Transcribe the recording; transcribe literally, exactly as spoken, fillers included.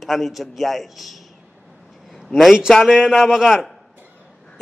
જગ્યાએ જ નહીં ચાલે એના વગર.